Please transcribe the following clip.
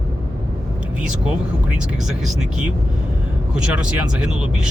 Військових українських захисників, хоча росіян загинуло більше.